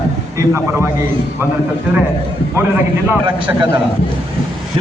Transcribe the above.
ಟೀಮ್ನ ಪರವಾಗಿ ವಂದನೆ ಸಲ್ಲಿಸಿದರೆ, ಮೂರನೇದಾಗಿ ಜಿಲ್ಲಾ ರಕ್ಷಕ ದಳ.